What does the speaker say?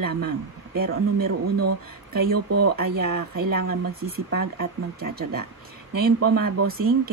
Lamang. Pero ang numero uno, kayo po ay kailangan magsisipag at magtsatsaga. Ngayon po mga bossing,